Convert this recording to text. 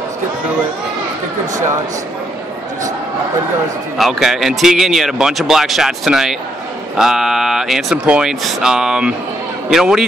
Just get through it, get good shots, just play together as a team. Okay, and Teagan, you had a bunch of block shots tonight, and some points. You know, what do you